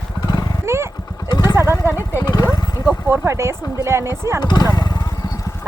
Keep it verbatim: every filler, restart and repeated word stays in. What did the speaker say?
కానీ ఎంత సడన్గానే తెలీదు, ఇంకొక four five days ఉందిలే అనేసి అనుకున్నాము.